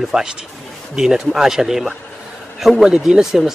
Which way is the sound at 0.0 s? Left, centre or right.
Centre.